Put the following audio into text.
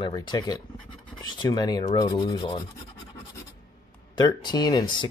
Every ticket. There's too many in a row to lose on. 13 and 6.